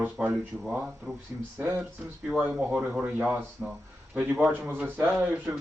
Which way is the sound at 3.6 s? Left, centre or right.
Centre.